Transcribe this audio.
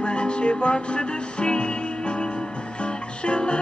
When she walks to the sea, she